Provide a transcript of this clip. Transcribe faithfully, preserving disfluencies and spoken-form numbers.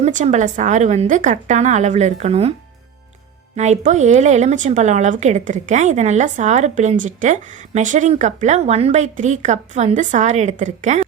எலுமிச்சம்பழ சாறு வந்து கரெக்டான அளவில் இருக்கணும். நான் இப்போ ஏழு எலுமிச்சம்பழம் அளவுக்கு எடுத்திருக்கேன். இதை நல்லா சாறு பிழிஞ்சிட்டு மெஷரிங் கப்பில் one by three cup வந்து சாறு எடுத்திருக்கேன்.